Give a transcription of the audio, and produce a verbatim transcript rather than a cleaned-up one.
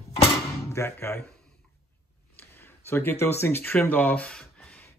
That guy. So I get those things trimmed off.